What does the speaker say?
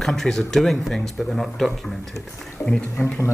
Countries are doing things, but they're not documented. We need to implement.